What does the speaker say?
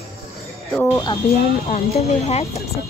तो अभी हम on the way है। सबसे।